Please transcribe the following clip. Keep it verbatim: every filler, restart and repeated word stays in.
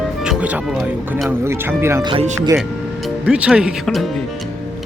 조개 잡으러 와요. 그냥 여기 장비랑 다 이신 게 느차 얘기하는데.